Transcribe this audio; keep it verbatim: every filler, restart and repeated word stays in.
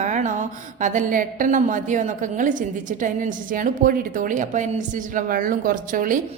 വേണോ, അതല്ല എട്ടെണ്ണം മതിയോ എന്നൊക്കെ നിങ്ങൾ ചിന്തിച്ചിട്ട് അതിനനുസരിച്ചാണ് പൊടി എടുത്തോളി. അപ്പോൾ അതിനനുസരിച്ചുള്ള വെള്ളം കുറച്ചോളി.